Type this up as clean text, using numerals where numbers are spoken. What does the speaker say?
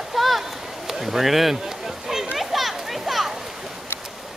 And bring it in. Hey, Marissa! Marissa!